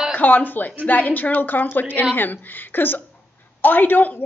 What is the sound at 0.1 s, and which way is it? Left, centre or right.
Speech, left.